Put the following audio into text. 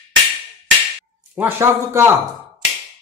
Com a chave do carro.